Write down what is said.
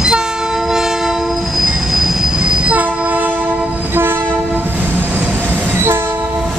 (no speech)